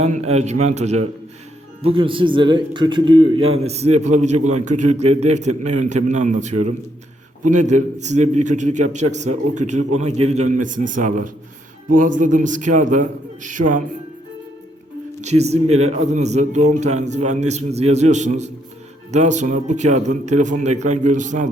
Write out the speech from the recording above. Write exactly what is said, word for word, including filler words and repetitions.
Ben Ercüment Hoca. Bugün sizlere kötülüğü, yani size yapılabilecek olan kötülükleri def etme yöntemini anlatıyorum. Bu nedir? Size bir kötülük yapacaksa o kötülük ona geri dönmesini sağlar. Bu hazırladığımız kağıda şu an çizdiğim yere adınızı, doğum tarihinizi ve anne isminizi yazıyorsunuz. Daha sonra bu kağıdın telefonun ekran görüntüsünü.